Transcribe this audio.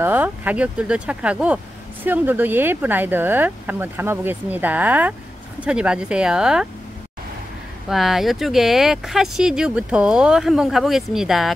가격들도 착하고 수형들도 예쁜 아이들 한번 담아보겠습니다. 천천히 봐주세요. 와, 이쪽에 카시즈부터 한번 가보겠습니다.